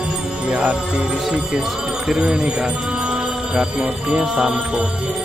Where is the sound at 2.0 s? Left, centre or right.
Centre.